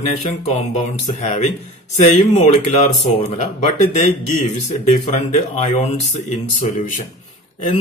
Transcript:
Coordination compounds having same molecular formula but they gives different ions in solution.